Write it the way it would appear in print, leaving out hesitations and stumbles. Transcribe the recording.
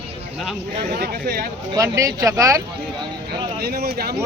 Pandit Chhagan.